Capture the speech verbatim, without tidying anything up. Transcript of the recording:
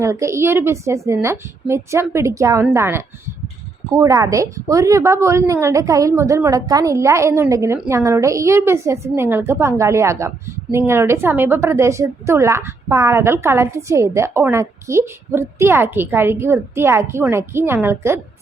നിങ്ങൾക്ക് ഈ ഒരു ബിസിനസ്സിൽ നിന്ന് മിച്ചം പിടിക്കാവുന്നതാണ്. കൂടാതെ ഒരു രൂപ പോലും നിങ്ങളുടെ കയ്യിൽ മുതൽ മുടക്കാനില്ല എന്നുണ്ടെങ്കിലും ഞങ്ങളുടെ ഈ ഒരു ബിസിനസ്സിൽ നിങ്ങൾക്ക് പങ്കാളിയാകാം. നിങ്ങളുടെ സമീപ പ്രദേശത്തുള്ള പാളകൾ കളക്ട് ചെയ്ത് ഉണക്കി വൃത്തിയാക്കി, കഴുകി വൃത്തിയാക്കി ഉണക്കി ഞങ്ങൾക്ക്.